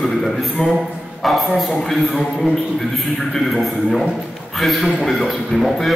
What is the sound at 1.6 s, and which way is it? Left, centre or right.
Speech, centre.